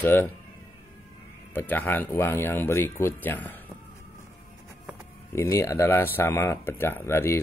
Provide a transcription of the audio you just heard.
Ke pecahan uang yang berikutnya. Ini adalah sama pecah dari